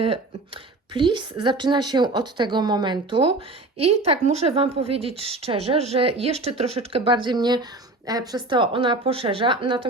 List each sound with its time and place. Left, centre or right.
0.0 s a woman's voice: centre